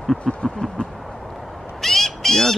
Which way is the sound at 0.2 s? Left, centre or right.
Centre.